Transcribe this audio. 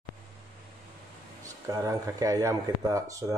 Sekarang kaki ayam kita sudah.